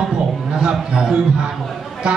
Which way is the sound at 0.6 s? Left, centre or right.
Centre.